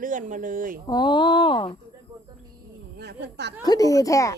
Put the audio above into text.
เลื่อนมาเลย โอ้ น่ะเพิ่นตัด คือดีแท้